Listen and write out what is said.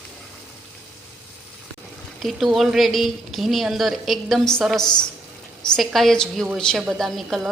કીટું already ઘીની અંદર એકદમ સરસ શેકાઈ જ ગયું હોય છે બદામી કલર.